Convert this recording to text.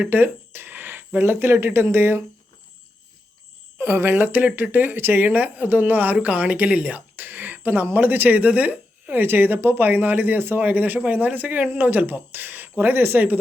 വെള്ളത്തിലിട്ടിട്ട് എന്ത് ചെയ്യും, വെള്ളത്തിലിട്ടിട്ട് ചെയ്യണ ഇതൊന്നും ആരും കാണിക്കലില്ല. അപ്പം നമ്മളിത് ചെയ്തപ്പോൾ 14 ദിവസം, ഏകദേശം 14 ദിവസമൊക്കെ കഴിഞ്ഞിട്ടുണ്ടാവും ചിലപ്പം. കുറേ ദിവസമായി ഇപ്പോൾ.